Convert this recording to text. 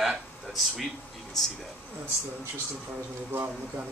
That sweep, you can see that. That's the interesting part is when you go out and look on.